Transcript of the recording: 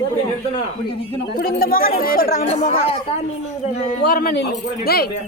இப்படி இந்த முகம் நில்லு சொல்றாங்க, இந்த முகம். ஓரமா நில்லு. டேய்.